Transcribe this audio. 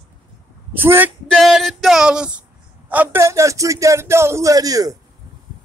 Trick Daddy Dollars. I bet that's Trick Daddy Dollars. Who that is?